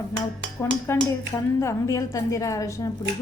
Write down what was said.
ನಾವು ಕೊಂಡ್ಕೊಂಡು ತಂದು ಅಂಗಡಿಯಲ್ಲಿ ತಂದಿರೋ ಅರಿಶಿನ ಪುಡಿಗೂ.